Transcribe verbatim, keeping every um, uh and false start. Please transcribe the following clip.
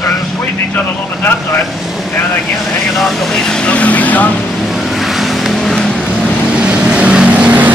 They're squeezing each other a little bit that time. And again, hanging on to the lead is still going to be John.